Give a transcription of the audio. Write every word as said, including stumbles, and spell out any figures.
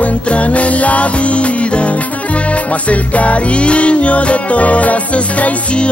Encuentran en la vida, mas el cariño de todas es traición.